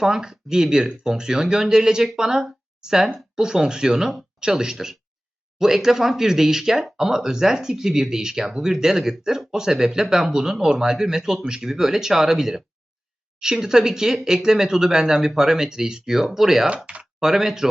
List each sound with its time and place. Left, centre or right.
0.0 s speech: centre
16.6 s speech: right
17.2 s speech: centre